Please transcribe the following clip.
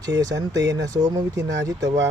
santena somavidhinā jitavā